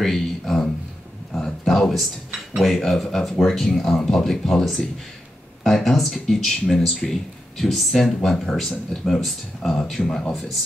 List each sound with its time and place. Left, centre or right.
0.0 s speech: centre
1.3 s a sound: centre
2.6 s speech: centre